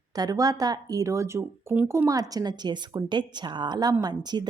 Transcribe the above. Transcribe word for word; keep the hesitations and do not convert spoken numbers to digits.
తరువాత ఈరోజు కుంకుమార్చన చేసుకుంటే చాలా మంచిది.